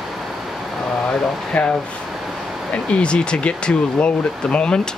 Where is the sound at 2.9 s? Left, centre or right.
Left.